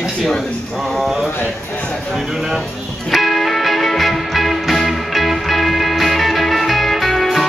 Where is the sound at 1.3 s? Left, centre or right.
Left.